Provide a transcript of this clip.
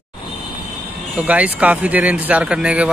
तो गाइस काफ़ी देर इंतज़ार करने के बाद।